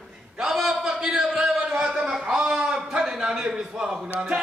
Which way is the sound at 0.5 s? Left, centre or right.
Centre.